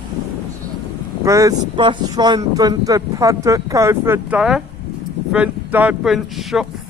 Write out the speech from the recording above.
There's bus round in the paddock over there. Think they've been shut.